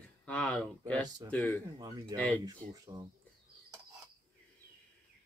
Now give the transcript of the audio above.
3, 2, Én már mindjárt 1. Meg is kóstolom.